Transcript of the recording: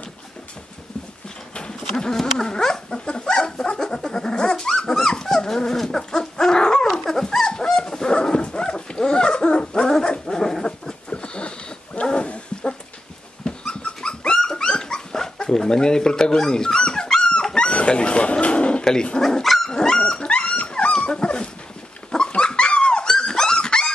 Oh, mania di protagonismo. Calì qua, Calì.